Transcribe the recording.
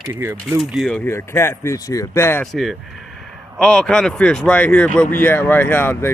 Here, bluegill here, catfish here, bass here, all kind of fish right here where we at right now today,